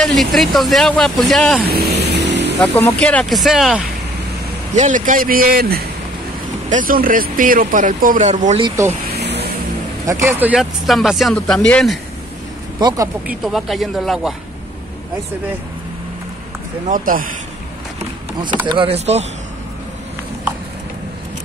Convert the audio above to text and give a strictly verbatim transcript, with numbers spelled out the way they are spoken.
Litritos de agua, pues ya, a como quiera que sea, ya le cae bien. Es un respiro para el pobre arbolito. Aquí esto ya están vaciando también. Poco a poquito va cayendo el agua. Ahí se ve, se nota. Vamos a cerrar esto.